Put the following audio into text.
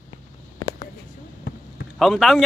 Hùng Táo.